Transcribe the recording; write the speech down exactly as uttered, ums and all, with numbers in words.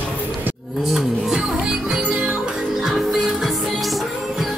Mm.